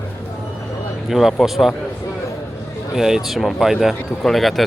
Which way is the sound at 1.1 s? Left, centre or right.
Centre.